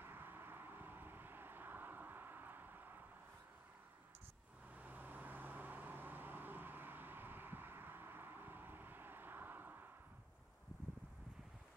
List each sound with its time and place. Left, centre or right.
0.0 s vehicle: right
4.7 s vehicle: right